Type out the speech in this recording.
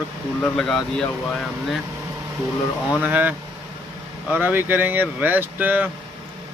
Cooler लगा दिया हुआ है हमने, कूलर ऑन है। और अभी करेंगे रेस्ट।